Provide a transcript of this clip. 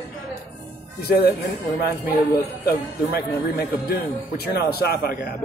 You said that, and then it reminds me of they're making a remake of Dune, which you're not a sci-fi guy, but.